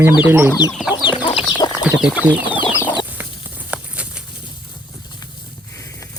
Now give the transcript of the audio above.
ยังไม่ได้เลนอีก มีแต่เป็ดคือ